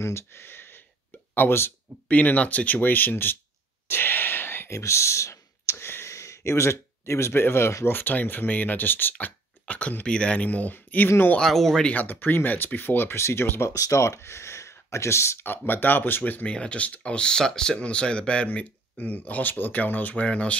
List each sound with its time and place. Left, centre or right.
0.0 s a sound: left
1.3 s speech: left
2.0 s speech: left
3.8 s a sound: left
4.6 s clicking: left
6.1 s speech: left
9.1 s speech: left
11.1 s speech: left
11.3 s speech: centre
11.8 s speech: left
13.6 s speech: left
15.4 s speech: left
16.4 s speech: left